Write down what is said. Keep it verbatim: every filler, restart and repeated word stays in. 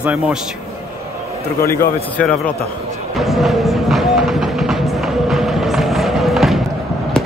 Znajomości. Drugoligowiec otwiera wrota.